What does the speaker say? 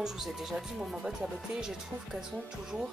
Je vous ai déjà dit, moi, ma boîte à beauté, je trouve qu'elles sont toujours